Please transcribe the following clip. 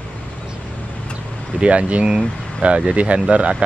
Jadi handler akan